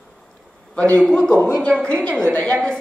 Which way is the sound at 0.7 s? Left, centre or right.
Left.